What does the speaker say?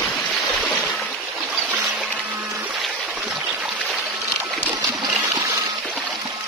(no speech)